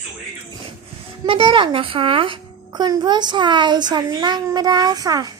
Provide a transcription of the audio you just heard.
ไม่ได้หรอกนะคะ คุณผู้ชายฉันนั่งไม่ได้ค่ะ